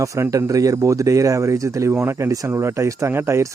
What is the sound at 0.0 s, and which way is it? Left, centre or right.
Speech, right.